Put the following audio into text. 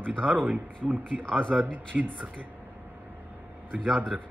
संविधान और उनकी आज़ादी छीन सके। तो याद रखें।